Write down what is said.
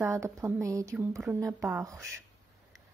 Pela médium Bruna Barros.